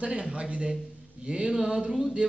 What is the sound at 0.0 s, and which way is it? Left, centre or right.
A man's voice, right.